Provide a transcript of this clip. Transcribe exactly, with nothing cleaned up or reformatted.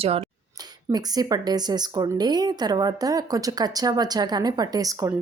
Jar mixie పట్టేసేసుకోండి. తర్వాత కొంచెం కచ్చా పచ్చాగానే పట్టేసుకోండి.